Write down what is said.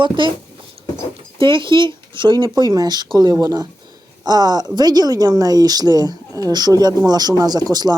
Тихі, що й не поймеш, коли вона. А виділення в неї йшли, що я думала, що вона за косла.